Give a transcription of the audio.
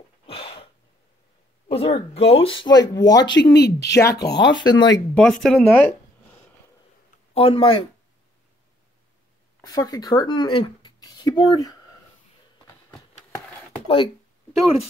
Was there a ghost, like, watching me jack off and, like, busting a nut on my fucking curtain and keyboard? Like, dude, it's